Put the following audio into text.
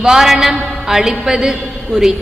நிவாரணம் அளிப்பது குறித்து.